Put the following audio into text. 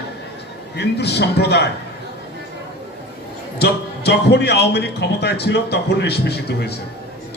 হিন্দু সম্প্রদায় যখনই আওয়ামী লীগ ক্ষমতায় ছিল তখনই নিষ্পেষিত হয়েছে।